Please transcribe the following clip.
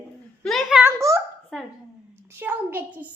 मी सांगू? सांग. शेवग्याची.